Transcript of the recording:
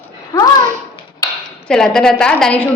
हां, चला तर आता दानिशू.